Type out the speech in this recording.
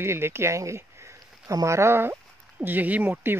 लिए लेके आएंगे। हमारा यही मोटिव।